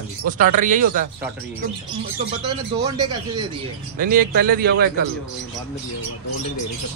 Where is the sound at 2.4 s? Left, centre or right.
Centre.